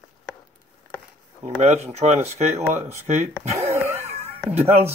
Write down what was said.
Can you imagine trying to skate down